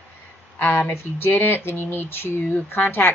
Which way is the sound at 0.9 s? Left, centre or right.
Left.